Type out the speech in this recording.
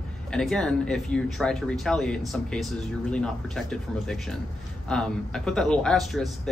And again, if you try to retaliate in some cases, you're really not protected from eviction. I put that little asterisk